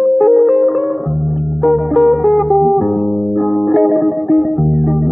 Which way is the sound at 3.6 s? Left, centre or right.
Centre.